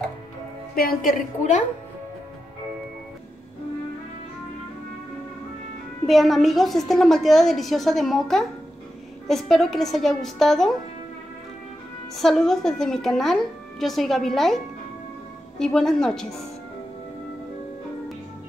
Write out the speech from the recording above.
Vean qué ricura. Vean amigos, esta es la malteada deliciosa de moca. Espero que les haya gustado. Saludos desde mi canal. Yo soy Gaby Light y buenas noches.